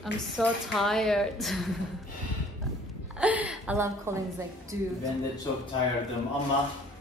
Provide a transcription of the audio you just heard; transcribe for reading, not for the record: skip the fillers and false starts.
I'm so tired. I love calling like dude. Ben de çok tired'ım ama.